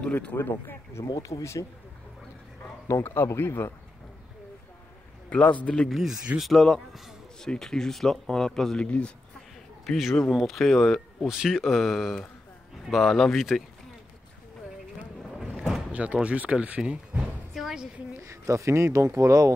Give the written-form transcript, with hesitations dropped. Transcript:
De les trouver, donc je me retrouve ici, donc à Brive, place de l'église, juste là, là, c'est écrit juste là, à la place de l'église. Puis je vais vous montrer aussi l'invité. J'attends juste qu'elle finisse. C'est moi, j'ai fini. T'as fini, donc voilà, on